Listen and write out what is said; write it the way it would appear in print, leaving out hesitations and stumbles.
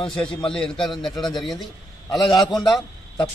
చేసి మళ్ళీ వెనక నెట్టడం జరిగింది. అలా కాకుండా.